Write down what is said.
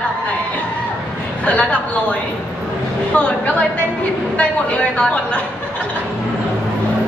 ดับไหน เขินระดับ100 เขินก็เลยเต้นผิดเต้นหมดเลยตอน หมดเลย